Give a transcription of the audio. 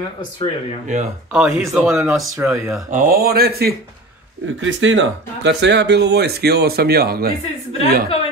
Australia. Yeah. Oh, he's the one in Australia. A ovo reci, Kristina, kad sam ja bil u vojski, ovo sam ja, gle. This is Branko.